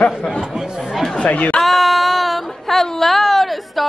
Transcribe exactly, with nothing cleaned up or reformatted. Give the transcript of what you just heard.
Is that you? Um, hello to Star.